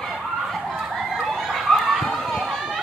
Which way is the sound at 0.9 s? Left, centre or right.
Centre.